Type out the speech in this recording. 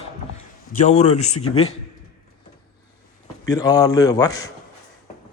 Gavur ölüsü gibi bir ağırlığı var.